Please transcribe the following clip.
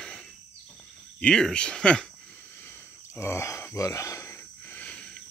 Years. But.